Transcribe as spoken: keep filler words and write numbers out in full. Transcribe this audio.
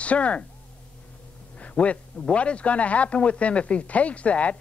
Concern with what is going to happen with him if he takes that.